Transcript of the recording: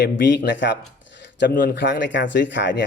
Week นะครับจำนวนครั้งในการซื้อขายเนี่ย